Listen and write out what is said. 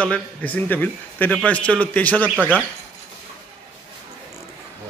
Dressing table, তো এটার প্রাইসটা হলো 23,000 টাকা।